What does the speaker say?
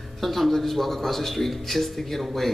Sometimes I just walk across the street just to get away.